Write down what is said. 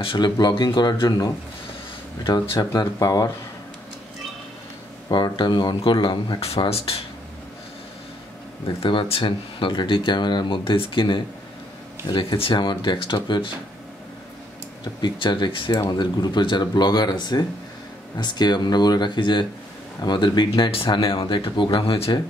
আসলে ব্লগিং করার জন্য এটা হচ্ছে আপনার পাওয়ারটা আমি অন করলাম অ্যাট ফার্স্ট। দেখতে পাচ্ছেন অলরেডি ক্যামেরার মধ্যে স্ক্রিনে রেখেছি আমার ডেস্কটপের একটা পিকচার রেখেছি। আমাদের গ্রুপের যারা ব্লগার আছে, আজকে আমরা বলে রাখি যে আমাদের মিডনাইট সানে আমাদের একটা প্রোগ্রাম হয়েছে।